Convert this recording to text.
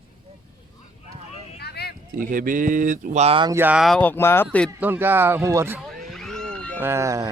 TKB วางยาวออกมาครับติดต้นกล้าหวด แม่